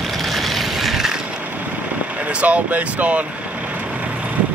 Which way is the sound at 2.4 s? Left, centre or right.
Right.